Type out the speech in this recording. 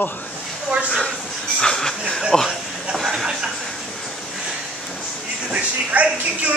Oh. You did the sheik. I kick your.